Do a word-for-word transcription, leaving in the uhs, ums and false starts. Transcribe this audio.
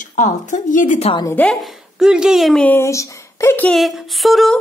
altı, yedi tane de Gülce yemiş. Peki soru